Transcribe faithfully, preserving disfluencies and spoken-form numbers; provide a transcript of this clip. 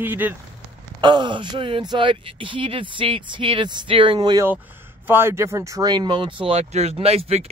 Heated, oh, I'll show you inside. Heated seats, heated steering wheel, five different terrain mode selectors, nice big